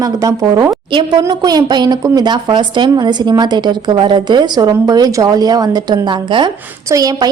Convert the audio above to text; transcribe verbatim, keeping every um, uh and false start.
தான் போகிறோம். என் பொண்ணுக்கும் என் பையனுக்கும் இதான் ஃபர்ஸ்ட் டைம் வந்து சினிமா தேட்டருக்கு வர்றது. ஸோ ரொம்பவே ஜாலியாக வந்துட்டு இருந்தாங்க. ஸோ என் பையன்.